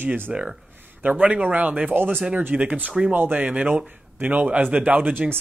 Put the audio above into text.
Is there. They're running around. They have all this energy. They can scream all day, and they don't, you know, as the Daodejing